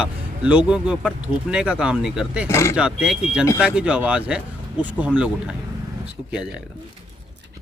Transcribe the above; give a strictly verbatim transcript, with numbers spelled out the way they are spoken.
लोगों के ऊपर थोपने का काम नहीं करते। हम चाहते हैं कि जनता की जो आवाज़ है उसको हम लोग उठाएं, उसको किया जाएगा।